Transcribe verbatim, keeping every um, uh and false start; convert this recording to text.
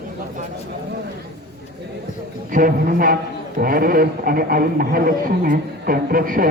जय Hanuman warriors आणि आई Mahalakshmi construction.